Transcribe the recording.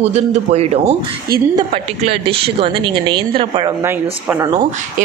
உதிர்ந்து போயிடும். இந்த பர்டிகுலர் டிஷ்ஷுக்கு வந்து நீங்கள் நேந்திர பழம் தான் யூஸ் பண்ணணும்.